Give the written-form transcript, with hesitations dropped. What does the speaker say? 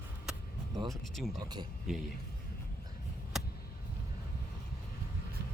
멈춰 찍으면 돼요. 오케이. 예, 예.